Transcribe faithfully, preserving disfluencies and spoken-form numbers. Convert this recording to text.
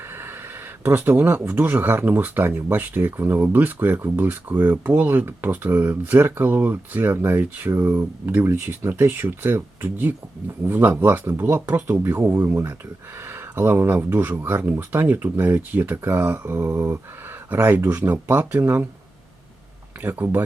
Просто вона в дуже гарному стані. Бачите, як вона виблискує, як виблискує поле, просто дзеркало. Це навіть дивлячись на те, що це тоді вона, власне, була просто обіговою монетою. Але вона в дуже гарному стані. Тут навіть є така е, райдужна патина, як ви бачите.